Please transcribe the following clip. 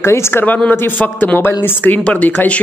કંઈ જ કરવાનું નથી, ફક્ત મોબાઈલની સ્ક્રીન પર દેખાય છે.